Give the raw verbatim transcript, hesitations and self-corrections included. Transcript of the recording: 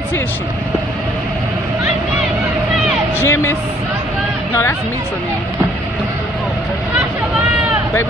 Tissue. Jimmy's. No, that's Mitra now. Baby.